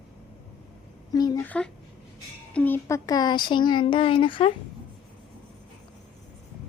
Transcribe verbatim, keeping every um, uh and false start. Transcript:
นี่นะคะ อันนี้ปากกาใช้งานได้นะคะ